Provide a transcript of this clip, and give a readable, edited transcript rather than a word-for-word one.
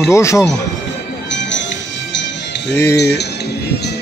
Dušom i.